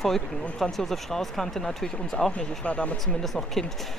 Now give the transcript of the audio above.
Folgten. Und Franz Josef Strauß kannte natürlich uns auch nicht. Ich war damals zumindest noch Kind.